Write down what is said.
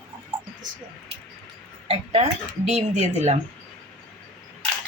একটা ডিম দিয়ে দিলাম।